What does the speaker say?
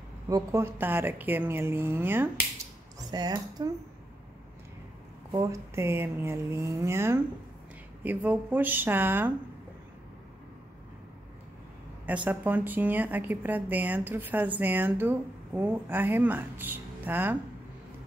Vou cortar aqui a minha linha, certo? Cortei a minha linha e vou puxar essa pontinha aqui pra dentro, fazendo o arremate, tá?